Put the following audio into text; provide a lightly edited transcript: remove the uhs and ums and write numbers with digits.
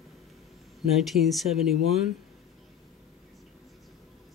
1971.